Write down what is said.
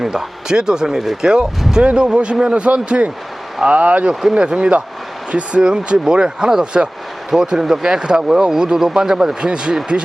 뒤에 또 설명해 드릴게요. 뒤에도 보시면은 썬팅 아주 끝내줍니다. 기스, 흠집, 모래 하나도 없어요. 도어 트림도 깨끗하고요. 우드도 반짝반짝.